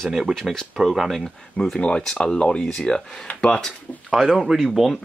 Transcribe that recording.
In it, which makes programming moving lights a lot easier. But I don't really want